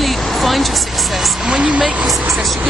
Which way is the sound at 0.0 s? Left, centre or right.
Centre.